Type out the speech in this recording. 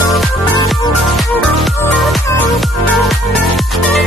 (no speech)